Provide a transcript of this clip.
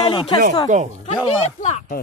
Allez, casse-toi. No, go. يلا.